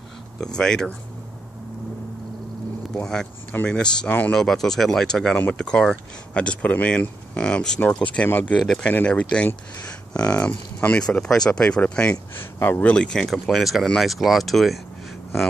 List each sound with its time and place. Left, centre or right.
0.4 s speech: centre
2.9 s speech: centre
8.3 s speech: left
8.5 s speech: centre
12.5 s speech: left
12.8 s speech: centre